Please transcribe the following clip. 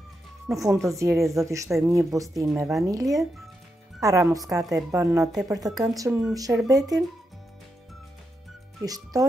Në fund të zierjes do t'i shtojmë një bustinë me vanilje. Arra muskate e bën tepër të këndshëm sherbetin. I shtojmë.